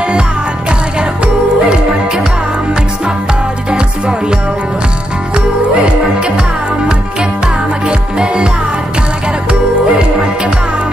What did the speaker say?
Gotta get a ooh, ma che va, makes my body dance for you. Ooh, ma che va, ma che va, ma che bella. Gotta get a ooh, ma che va.